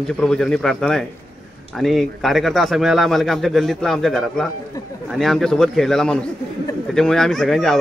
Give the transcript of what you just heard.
आमची प्रभुचरणी प्रार्थना आहे. आणि कार्यकर्ता असा मिळाला आम्हाला की आमच्या गल्लीतला, आमच्या घरातला आणि आमच्यासोबत खेळलेला माणूस, त्याच्यामुळे आम्ही सगळ्यांचे आभार.